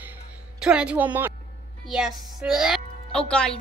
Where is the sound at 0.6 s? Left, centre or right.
Centre.